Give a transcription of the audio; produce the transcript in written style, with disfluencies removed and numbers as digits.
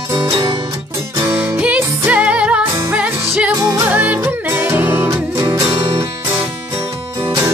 He said our friendship would remain.